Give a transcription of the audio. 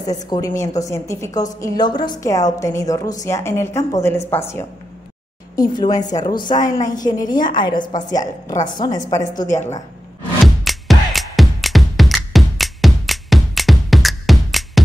Descubrimientos científicos y logros que ha obtenido Rusia en el campo del espacio. Influencia rusa en la ingeniería aeroespacial, razones para estudiarla.